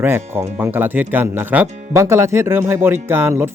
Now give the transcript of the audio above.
แรกของบังกลาเทศกันนะครับ บังกลาเทศเริ่มให้บริการรถ